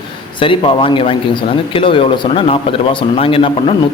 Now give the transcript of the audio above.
சரிப்பா வாங்கிக்கோங்க சொன்னாங்க. கிலோ எவ்வளோ சொன்னோன்னா 40 ரூபா சொன்னோம். நாங்கள் என்ன பண்ணோம்,